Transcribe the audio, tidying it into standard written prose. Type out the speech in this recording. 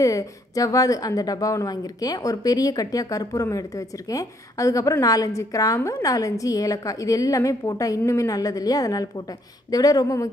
ஜவ்வாது அந்த டப்பா ஒன்று வாங்கியிருக்கேன். ஒரு பெரிய கட்டியாக கற்பூரம் எடுத்து வச்சுருக்கேன். அதுக்கப்புறம் 4-5 கிராம்பு, 4-5 ஏலக்காய், இது எல்லாமே போட்டால் இன்னுமே நல்லது இல்லையா, அதனால் போட்டேன். இதை விட ரொம்ப